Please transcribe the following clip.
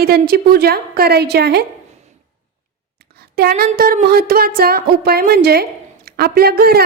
त्यांची पूजा करायची आहे. त्यानंतर महत्त्वाचा उपाय म्हणजे आपल्या घरात.